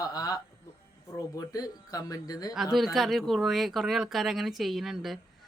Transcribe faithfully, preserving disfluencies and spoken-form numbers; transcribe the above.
ആ robot comment. അത് ഓൽക്കറിയാം, കുറേ കുറേ ആൾക്കാർ അങ്ങനെ ചെയ്യുന്നുണ്ട്.